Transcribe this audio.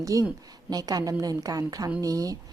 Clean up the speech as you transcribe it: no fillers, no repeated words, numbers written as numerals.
ยิ่งในการดำเนินการครั้งนี้